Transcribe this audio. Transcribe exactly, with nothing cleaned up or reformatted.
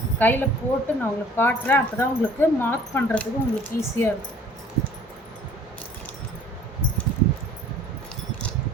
கையில் போட்டு நான் உங்களுக்கு காட்டுறேன். அப்போ தான் உங்களுக்கு மார்க் பண்ணுறதுக்கு உங்களுக்கு ஈஸியாக இருக்கும்.